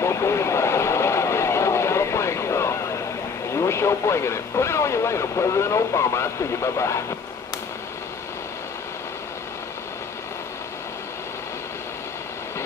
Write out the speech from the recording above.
You were sure bringing it. Put it on you later, President Obama. I see you. Bye-bye.